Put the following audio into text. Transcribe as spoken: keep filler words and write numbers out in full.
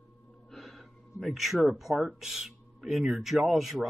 Make sure a part's in your jaws right.